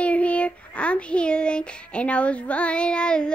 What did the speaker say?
Here, I'm healing, and I was running out of.